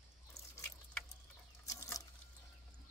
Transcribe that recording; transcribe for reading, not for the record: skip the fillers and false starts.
(no speech)